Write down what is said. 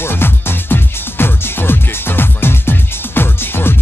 Work, work, work it, girlfriend. Work, work.